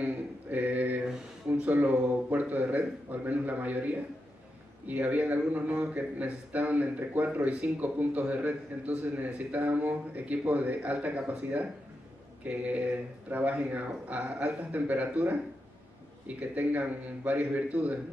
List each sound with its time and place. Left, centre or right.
0.0 s mantra: right
1.5 s a sound: right
2.3 s a man's voice: right
16.3 s a man's voice: right